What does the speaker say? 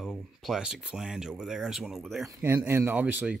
plastic flange over there. There's one over there. And obviously